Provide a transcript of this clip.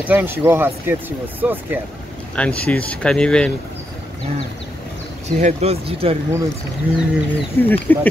The time she wore her skates, she was so scared. And she can even. Yeah. She had those jittery moments. But